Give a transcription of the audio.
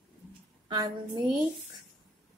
I will make.